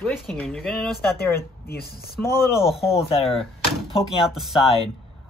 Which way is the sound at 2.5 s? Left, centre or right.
Centre.